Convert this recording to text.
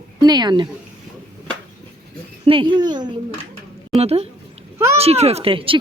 Ne annem? Ne? Bilmiyorum bunu. Bunun adı? Çiğ köfte. Çiğ.